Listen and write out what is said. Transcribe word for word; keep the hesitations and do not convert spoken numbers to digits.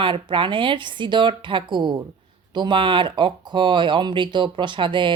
প্রাণের শ্রীধর ঠাকুর, তোমার অক্ষয় অমৃত প্রসাদের।